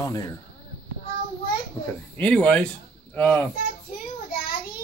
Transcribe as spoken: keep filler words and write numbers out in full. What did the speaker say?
On here. Oh, what? Okay. Anyways, uh, That too, Daddy.